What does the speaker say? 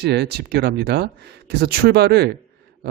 시에 집결합니다. 그래서 출발을